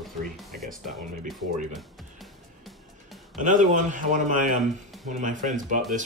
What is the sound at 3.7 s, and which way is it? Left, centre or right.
Speech, right.